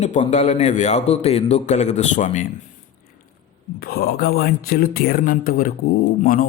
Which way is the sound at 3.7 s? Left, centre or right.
Left.